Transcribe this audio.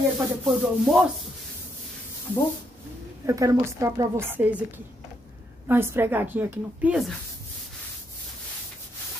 Para depois do almoço, tá bom? Eu quero mostrar pra vocês aqui. Dá uma esfregadinha aqui no piso.